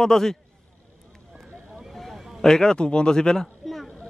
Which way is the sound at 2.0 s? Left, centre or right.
Centre.